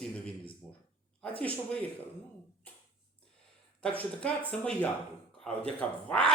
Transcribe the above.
Ті нові не зможуть. А ті, що виїхали, ну. Так що така це моя думка. А от яка